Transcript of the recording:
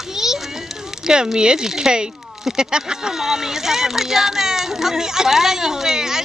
Koj Mia tsis kheev. It's for mommy, it's not for me.